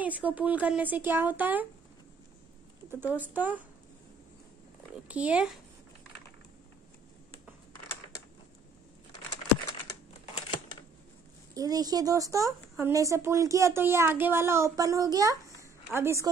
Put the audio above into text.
इसको पुल करने से क्या होता है। तो दोस्तों देखिए, ये देखिए दोस्तों, हमने इसे पुल किया तो ये आगे वाला ओपन हो गया। अब इसको